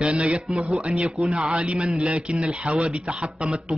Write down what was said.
كان يطمح أن يكون عالما، لكن الحوادث حطمت.